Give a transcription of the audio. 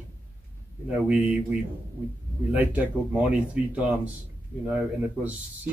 You know, we late tackled Manie 3 times, you know, and it was